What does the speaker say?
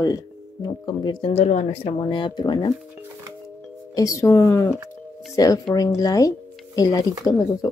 ¿No? Convirtiéndolo a nuestra moneda peruana. Es un self ring light. El arito me costó.